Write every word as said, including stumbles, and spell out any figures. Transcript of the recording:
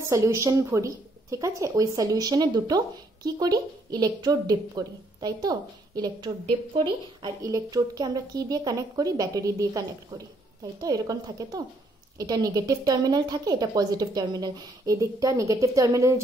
Solution ভরি, ঠিক আছে? ওই সলিউশনে দুটো কি করি? ইলেকট্রোড ডিপ করি, তাই তো? ইলেকট্রোড ডিপ করি, আর ইলেকট্রোডকে আমরা কি দিয়ে কানেক্ট করি? ব্যাটারি দিয়ে কানেক্ট করি, তাই তো? এরকম থাকে তো? এটা নেগেটিভ টার্মিনাল থাকে, এটা পজিটিভ টার্মিনাল। এদিকটা নেগেটিভ টার্মিনাল।